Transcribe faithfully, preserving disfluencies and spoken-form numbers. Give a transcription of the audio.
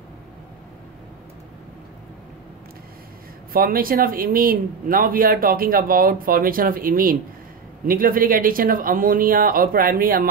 Formation of imine. Now we are talking about formation of imine. Nucleophilic addition of ammonia or primary amine.